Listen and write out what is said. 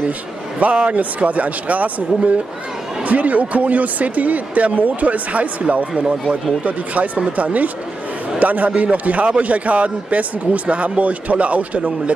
Wagen, das ist quasi ein Straßenrummel. Hier die Oconeo City, der Motor ist heiß gelaufen, der 9-Volt Motor, die kreist momentan nicht. Dann haben wir hier noch die Harburg-Arkaden, besten Gruß nach Hamburg, tolle Ausstellung.